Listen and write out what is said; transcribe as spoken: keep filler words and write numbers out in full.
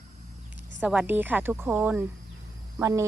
สวัสดีค่ะทุกคน วันนี้